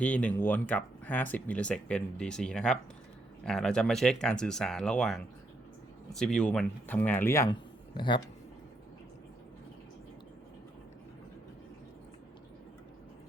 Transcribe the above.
ที่ 1 โวลต์กับ 50 millisec เป็น DC นะครับ เราจะมาเช็คการสื่อสารระหว่าง CPU มันทำงานหรือยังนะครับ